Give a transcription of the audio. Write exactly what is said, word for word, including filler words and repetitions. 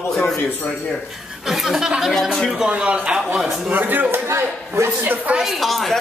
Interviews right here. We got two going on at once. We do, we do. This is the first time.